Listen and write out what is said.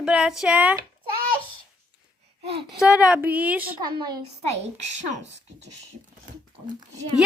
Bracie, Cześć! Co robisz? Szukam mojej starej książki, gdzieś się podziała.